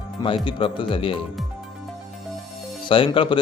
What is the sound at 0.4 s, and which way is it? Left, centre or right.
Speech, centre.